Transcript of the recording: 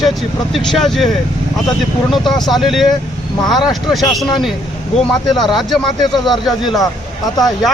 प्रतीक्षा जी आहे आता ती पूर्णतः आलेली आहे. महाराष्ट्र शासनाने गोमातेला राज्यमातेचा दर्जा दिला. आता या.